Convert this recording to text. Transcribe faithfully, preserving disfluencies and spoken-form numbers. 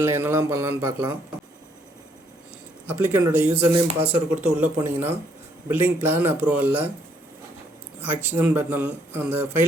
என்னெல்லாம் பண்ணலான்னு பார்க்கலாம். அப்ளிகண்டோட user name, password கொடுத்து உள்ளே போனீங்கன்னா, பில்டிங் பிளான் அப்ரூவலில் ஆக்ஷன் பட்டன் அந்த ஃபைல்.